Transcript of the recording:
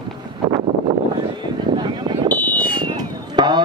और।